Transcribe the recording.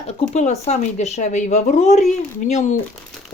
Купила самий дешевий в Аврорі, в ньому.